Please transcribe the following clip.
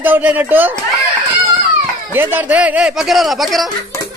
Out అయినట్టు? Game ఆడితే రే పక్కరా పక్కరా.